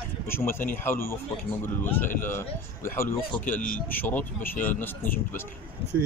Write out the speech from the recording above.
باش هما ثاني يحاولوا يوفروا كما نقولوا الوسائل ويحاولوا يوفروا الشروط باش الناس تنجم تبسكل.